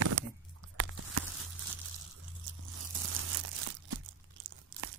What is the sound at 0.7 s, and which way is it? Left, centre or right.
Tearing, right.